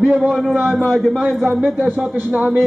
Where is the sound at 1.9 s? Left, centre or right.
Centre.